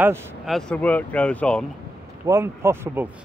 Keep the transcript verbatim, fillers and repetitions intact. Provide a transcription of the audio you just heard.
As, as the work goes on, one possible